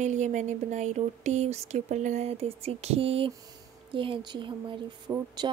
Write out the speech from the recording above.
लिए मैंने बनाई रोटी, उसके ऊपर लगाया देसी घी। ये है जी हमारी फ्रूट चाट।